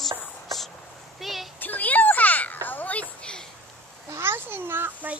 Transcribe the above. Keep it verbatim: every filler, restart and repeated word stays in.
To your house. The house is not right.